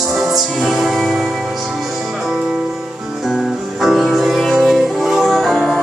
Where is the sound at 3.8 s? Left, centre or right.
Centre.